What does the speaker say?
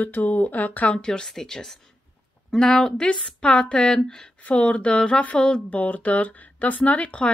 To count your stitches. Now this pattern for the ruffled border does not require